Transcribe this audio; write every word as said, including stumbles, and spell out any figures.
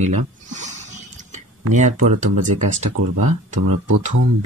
নিলাম। নেওয়ার পরে তোমরা যে কাজটা করবা, তোমরা প্রথম।